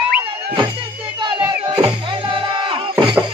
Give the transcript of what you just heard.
పట్టించుకోలేదు.